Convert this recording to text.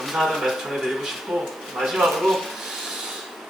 감사하다는 말씀 전해드리고 싶고, 마지막으로.